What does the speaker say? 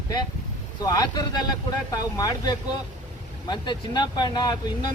So ಆ ಥರದ್ದೆಲ್ಲ ಕೂಡ ತಾವು ಮಾಡಬೇಕು. ಮತ್ತೆ ಚಿನ್ನಪ್ಪಣ್ಣ ಅಥವಾ ಇನ್ನೊಂದು.